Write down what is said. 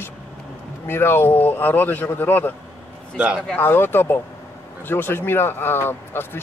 Mirar a roda, jogo de roda? Da. A roda tá bom. Se vocês miram as três.